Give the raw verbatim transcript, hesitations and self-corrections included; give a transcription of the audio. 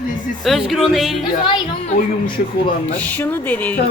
Özgür onu el- Hayır, olmaz. O yumuşak olanlar. Şunu deneyelim.